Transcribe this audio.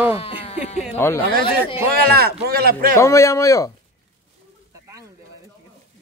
Hola. A ver si, póngala prueba. ¿Cómo me llamo yo?